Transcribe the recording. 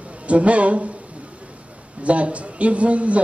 To know that even the